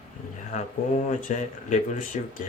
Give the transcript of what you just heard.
하고 이제 랩을 씌울게요.